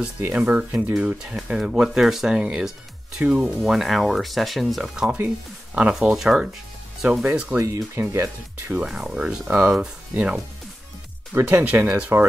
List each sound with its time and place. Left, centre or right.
0.6 s speech: right
0.9 s speech: centre
7.5 s speech: right
8.5 s speech: right
8.8 s speech: centre
9.4 s speech: right
9.7 s speech: centre
11.3 s speech: right